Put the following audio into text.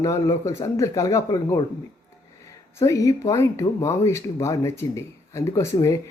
Non locals అందరు కలగాపులగంగా ఉంటుంది. So ఈ పాయింట్ మావోయిస్టులకు బాగా నచ్చింది. అందుకోసమే.